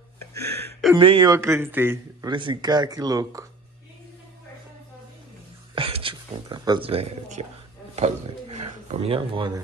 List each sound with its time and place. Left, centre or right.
0.9 s speech: centre
5.8 s speech: centre